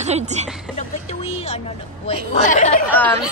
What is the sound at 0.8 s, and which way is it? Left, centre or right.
A woman's voice, centre.